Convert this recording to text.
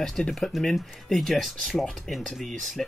To put them in, they just slot into these slits.